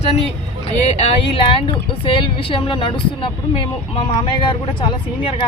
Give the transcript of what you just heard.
అని ఈ land sale విషయంలో నడుస్తున్నప్పుడు మేము మా మామయ్య గారు కూడా చాలా సీనియర్.